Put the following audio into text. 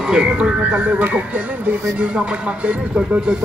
Bringing the lyrical killing, leaving you numb with my feelings.